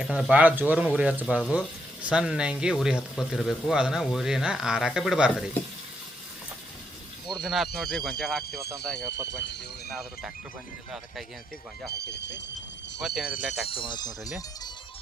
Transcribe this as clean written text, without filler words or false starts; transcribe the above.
ಯಾಕಂದ್ರೆ ಭಾಳ ಜೋರನ್ನು ಉರಿ ಹಚ್ಚಬಾರ್ದು, ಸಣ್ಣಂಗೆ ಉರಿ ಹತ್ಕೋತಿರ್ಬೇಕು. ಅದನ್ನು ಉರಿನ ಆರಾಕ ಬಿಡಬಾರ್ದು ರೀ. 3 ದಿನ ಆತು ನೋಡ್ರಿ, ಗೊಂಜಾಳ ಹಾಕ್ತೀವತ್ತಂದ ಹೇಳ್ಕೊತ ಬಂದಿದ್ದೀವಿ. ಇನ್ನಾದರೂ ಟ್ಯಾಕ್ಟ್ರ್ ಬಂದಿದ್ದಿಲ್ಲ, ಅದಕ್ಕಾಗಿ ಏನೈತಿ ಗೊಂಜಾಳ ಹಾಕಿದ್ವಿ. ಇವತ್ತೇನಿದ್ರಲ್ಲ ಟ್ಯಾಕ್ಟ್ರ್ ಬಂದೈತೆ ನೋಡ್ರಿ ಇಲ್ಲಿ.